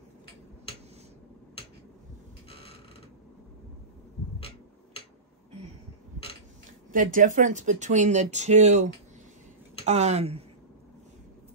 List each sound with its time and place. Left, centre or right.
6.9 s speech: right